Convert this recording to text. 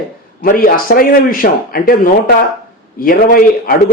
మరి అసలైన విషయం అంటే 120 అడుగుల.